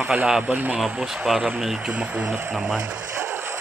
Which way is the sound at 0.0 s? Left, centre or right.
Centre.